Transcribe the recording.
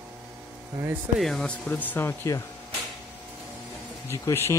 Então é isso aí, a nossa produção aqui, ó. De coxinha.